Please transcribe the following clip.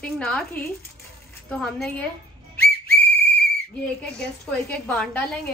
ना की तो हमने ये एक एक गेस्ट को एक एक बांट डालेंगे।